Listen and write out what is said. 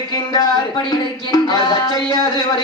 இருக்கின்றார். எப்படி இருக்கின்றார்? சச்சையாது.